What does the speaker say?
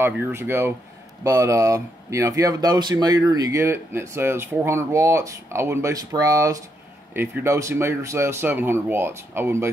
Years ago. But, you know, if you have a dosimeter and you get it and it says 400 watts, I wouldn't be surprised. If your dosimeter says 700 watts, I wouldn't be